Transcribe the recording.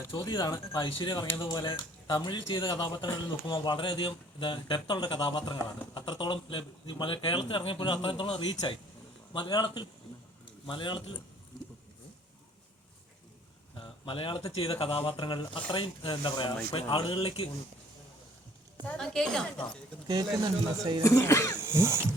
ചോദ്യം ഇതാണ്. ഇപ്പൊ ഐശ്വര്യ പറഞ്ഞതുപോലെ തമിഴിൽ ചെയ്ത കഥാപാത്രങ്ങളിൽ നോക്കുമ്പോൾ വളരെയധികം ഡെപ്തുള്ള കഥാപാത്രങ്ങളാണ്. അത്രത്തോളം കേരളത്തിൽ ഇറങ്ങിയപ്പോഴും അത്രത്തോളം റീച്ചായി. മലയാളത്തിൽ ചെയ്ത കഥാപാത്രങ്ങൾ അത്രയും എന്താ പറയാ, ആളുകളിലേക്ക് കേൾക്കാം. കേൾക്കുന്നുണ്ടല്ലോ, സൈലൻസ്.